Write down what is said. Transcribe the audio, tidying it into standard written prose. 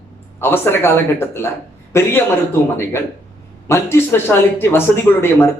அவசர காலகட்டத்தில் பெரிய மருத்துவமனைகள், மல்டி ஸ்பெஷாலிட்டி வசதிகளுடைய.